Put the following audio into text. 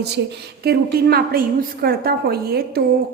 છે કે રૂટીનમાં આપણે યુઝ કરતા હોઈએ તો.